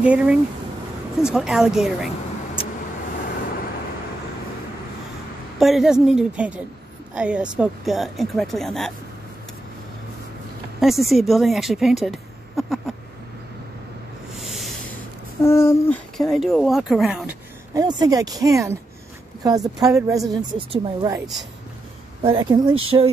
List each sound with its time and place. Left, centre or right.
0.0 s speech: centre
5.6 s speech: centre
10.8 s a woman's voice: centre
14.4 s rub: centre
15.4 s a sound: centre
16.2 s speech: centre
17.7 s speech: centre
22.2 s speech: centre